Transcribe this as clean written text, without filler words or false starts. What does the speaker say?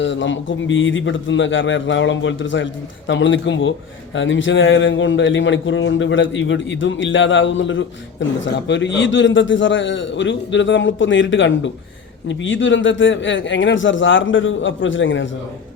നമുക്കും ഭീതിപ്പെടുത്തുന്ന, കാരണം എറണാകുളം പോലത്തെ ഒരു സ്ഥലത്ത് നമ്മൾ നിൽക്കുമ്പോൾ നിമിഷ നേരം കൊണ്ട് അല്ലെങ്കിൽ മണിക്കൂർ കൊണ്ട് ഇവിടെ ഇതും ഇല്ലാതാകും എന്നുള്ളൊരു ഇതുണ്ട് സാർ. അപ്പോൾ ഈ ദുരന്തത്തെ സാർ, ഒരു ദുരന്തം നമ്മളിപ്പോൾ നേരിട്ട് കണ്ടു. ഇനിയിപ്പോൾ ഈ ദുരന്തത്തെ എങ്ങനെയാണ് സാർ, സാറിന്റെ ഒരു അപ്രോച്ചിൽ എങ്ങനെയാണ് സാർ?